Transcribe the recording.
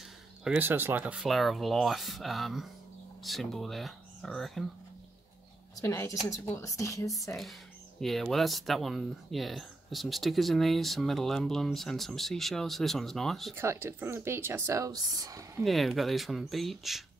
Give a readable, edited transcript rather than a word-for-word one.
I guess that's like a flower of life symbol there, I reckon. It's been ages since we bought the stickers, so... Yeah, well that's that one, yeah. There's some stickers in these, some metal emblems, and some seashells. This one's nice. We collected from the beach ourselves. Yeah, we got these from the beach.